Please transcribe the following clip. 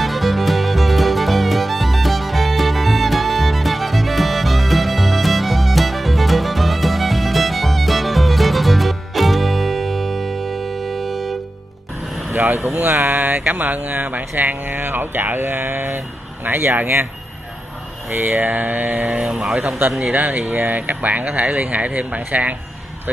Rồi cũng cảm ơn bạn Sang hỗ trợ nãy giờ nha. Thì mọi thông tin gì đó thì các bạn có thể liên hệ thêm bạn Sang.